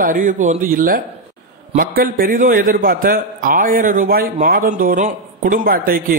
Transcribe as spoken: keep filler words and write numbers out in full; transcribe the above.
அறிவிப்பு வந்து இல்லை. மக்கள் பெரிதும் எதிர்பார்த்த ஆயிரம் ரூபாய் மாதந்தோறும் குடும்ப அட்டைக்கு.